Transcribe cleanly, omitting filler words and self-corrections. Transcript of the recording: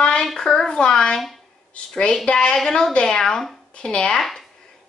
Line, curved line, straight diagonal down, connect.